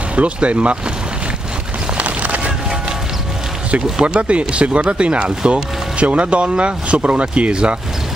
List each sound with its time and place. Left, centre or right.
0.1 s speech: right
2.0 s a sound: right
3.7 s speech: right